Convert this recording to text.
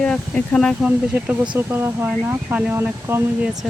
এখানে এখন বেশি একটা গোসল করা হয় না, পানি অনেক কমে গিয়েছে।